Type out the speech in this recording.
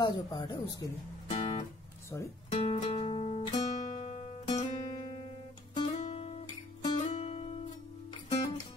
जो पार्ट है उसके लिए, सॉरी।